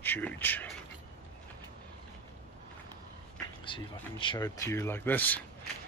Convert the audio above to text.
Huge. See if I can show it to you like this.